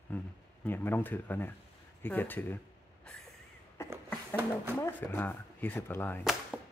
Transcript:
เนี่ยไม่ต้องถือแล้วเนี่ยขี้เกียจถือ ตลกมาก 15 20 ดอลลาร์เอง